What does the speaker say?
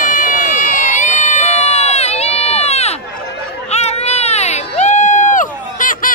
Yeah! All right! Woo!